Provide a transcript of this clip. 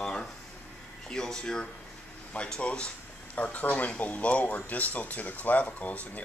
Arm, heels here, my toes are curling below or distal to the clavicles, and the